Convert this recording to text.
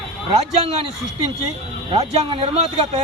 రాజ్యాంగాన్ని సృష్టించి రాజ్యాంగ నిర్మాతగా.